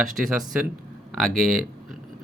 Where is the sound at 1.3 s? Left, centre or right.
Centre.